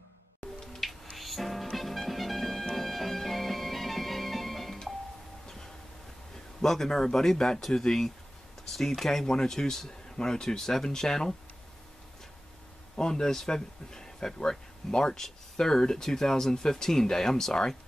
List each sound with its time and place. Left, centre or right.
1.1 s music: centre
6.6 s speech: centre
12.9 s speech: centre